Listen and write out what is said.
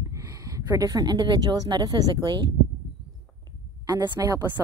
for different individuals metaphysically, and this may help with some.